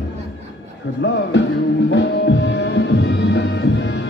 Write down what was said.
Could love you more.